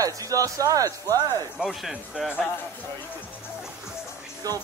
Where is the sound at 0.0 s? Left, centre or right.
Right.